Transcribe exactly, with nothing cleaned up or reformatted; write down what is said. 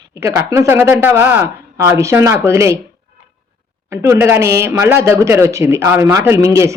ఇక కట్నం సంగతి అంటావా, ఆ విషయం నాకు వదిలేయ్ అంటూ ఉండగానే మళ్ళా దగ్గుతెర వచ్చింది. ఆమె మాటలు మింగేసి.